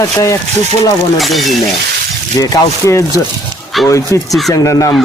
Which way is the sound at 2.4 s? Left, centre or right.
Left.